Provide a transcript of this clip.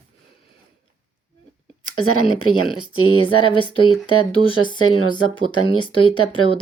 Зараз неприємності. Зараз ви стоїте дуже сильно запутані, стоїте при